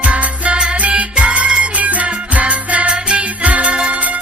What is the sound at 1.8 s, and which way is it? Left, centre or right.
Music, right.